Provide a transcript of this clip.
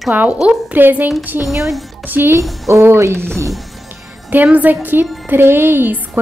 Qual o presentinho de hoje? Temos aqui três.